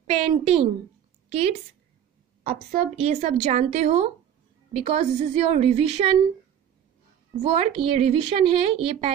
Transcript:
Painting. Kids, आप सब ये सब जानते हो because this is your revision work. ये रिविजन है, ये।